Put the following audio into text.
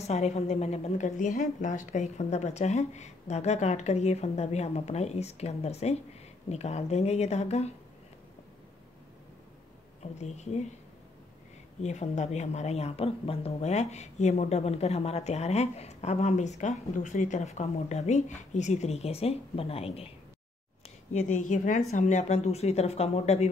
सारे फंदे मैंने बंद कर दिए हैं, लास्ट का एक फंदा बचा है। धागा काट कर ये फंदा भी हम अपना इसके अंदर से निकाल देंगे ये धागा। और देखिए ये फंदा भी हमारा यहाँ पर बंद हो गया है। ये मोढा बनकर हमारा तैयार है। अब हम इसका दूसरी तरफ का मोढा भी इसी तरीके से बनाएंगे। ये देखिए फ्रेंड्स, हमने अपना दूसरी तरफ का मोढा भी।